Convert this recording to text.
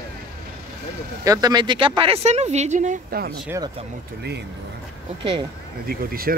Eu também tenho que aparecer no vídeo, né, Toma? Di sera tá muito lindo, eh? O quê? Eu dico di sera.